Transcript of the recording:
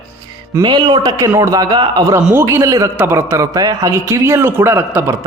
ಮೇಲ್ನೋಟಕ್ಕೆ ನೋಡಿದಾಗ ಅವರ ಮೂಗಿನಲ್ಲಿ ರಕ್ತ ಬರ್ತಾ ಇರುತ್ತೆ, ಹಾಗೆ ಕಿವಿಯಲ್ಲೂ ಕೂಡ ರಕ್ತ ಬರ್ತಾ.